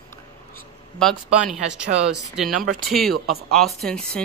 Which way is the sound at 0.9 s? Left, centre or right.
Centre.